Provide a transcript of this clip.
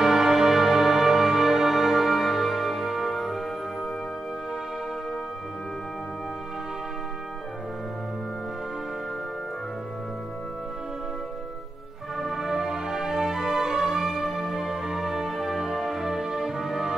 (no speech)